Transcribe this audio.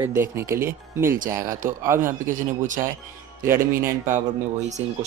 देखने के लिए मिल जाएगा। तो अब यहाँ पे किसी ने पूछा है Redmi 9 Power में वही सेम।